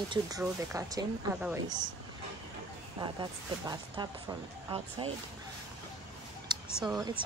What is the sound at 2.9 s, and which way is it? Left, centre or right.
Speech, centre.